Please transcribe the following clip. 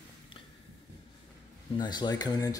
Nice light coming into